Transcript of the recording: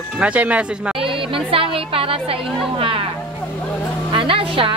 Na siya message, ma'am. Ay, mensahe para sa imuha. Ana siya.